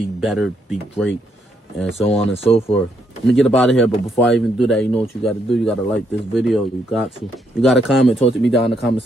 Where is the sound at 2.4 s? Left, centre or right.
Left.